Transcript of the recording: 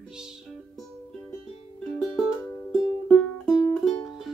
(no speech)